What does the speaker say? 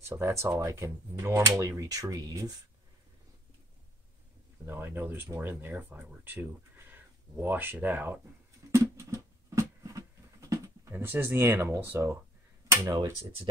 So that's all I can normally retrieve. Even though I know there's more in there if I were to wash it out. And this is the animal, so you know it's